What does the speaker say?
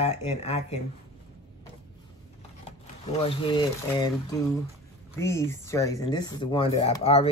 And I can go ahead and do these trays. And this is the one that I've already